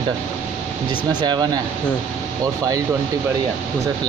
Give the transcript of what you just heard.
जिसमें 7 है और फाइल 20 पड़ी है उसे।